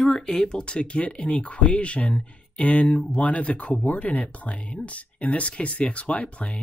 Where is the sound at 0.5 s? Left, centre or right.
Left.